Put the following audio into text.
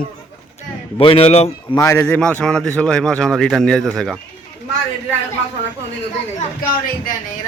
বইন হলো মায়ের যে মাল সামানা দিছিল, সেই মাল সামানা রিটার্ন নিয়ে যেতেছে গা। কাউরেই দেয় নাই।